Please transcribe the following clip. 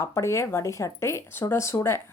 அப்படியே வடிகட்டி சுட சுட.